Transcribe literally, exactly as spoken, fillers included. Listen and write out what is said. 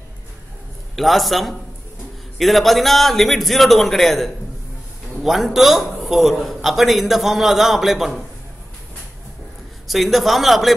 Last sum. இதுல பாத்தீங்கன்னா limit zero to one கிடையாது, one to four. அப்ப நீ இந்த ஃபார்முலா தான் அப்ளை பண்ணணும். ஸோ இந்த ஃபார்முலா அப்ளை.